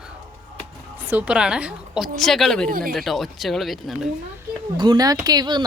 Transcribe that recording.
സൂപ്പറാണ്. ഒച്ചകൾ വരുന്നുണ്ട് കേട്ടോ, ഒച്ചകൾ വരുന്നുണ്ട്. ഗുണ കേവ്.